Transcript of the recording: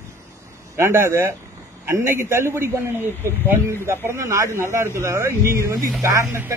ரெண்டாவது, அன்னைக்கு தள்ளுபடி பண்ணதுக்கு அப்புறம் தான் நாடு நல்லா இருக்குதா? நீங்க வந்து காரணத்தை.